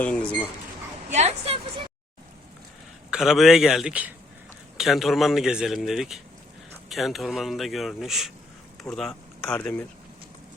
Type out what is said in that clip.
Kızıma. Yanlış tarafa. Karabük'e geldik. Kent ormanını gezelim dedik. Kent ormanında görünüş. Burada Kardemir.